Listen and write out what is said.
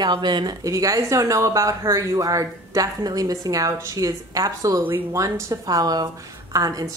Galvin. If you guys don't know about her, you are definitely missing out. She is absolutely one to follow on Instagram.